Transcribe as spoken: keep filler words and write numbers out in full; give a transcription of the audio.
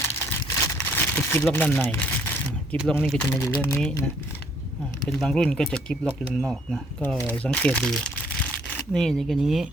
เป็นกิ๊บล็อกด้านใน กิ๊บล็อกนี่ก็จะมาอยู่ด้านนี้นะ เป็นบางรุ่นก็จะกิ๊บล็อกอยู่ด้านนอกนะก็สังเกตดู นี่ในกรณีนี้